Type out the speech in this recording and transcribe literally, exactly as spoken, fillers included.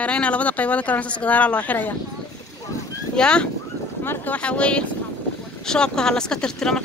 Labada qaybood kalena saas gadaalaa loo xiraya. Yaa marka waxaa weeye shoobka ha laska tirtiro.